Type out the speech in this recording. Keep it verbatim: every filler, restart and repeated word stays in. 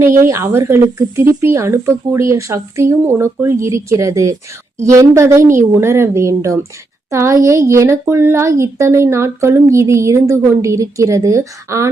அவர்களுக்கு திருப்பி அனுப்பக்கூடிய சக்தியும் உனக்குள் இருக்கிறது என்பதை நீ உணர வேண்டும். தாயே, எனக்குள்ளா இத்தனை நாட்களும் இது இருந்து கொண்டிருக்கிறது.